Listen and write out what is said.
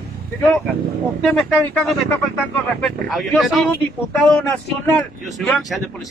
Usted me está gritando, me está faltando el respeto. Yo soy un diputado nacional. Yo soy oficial de policía.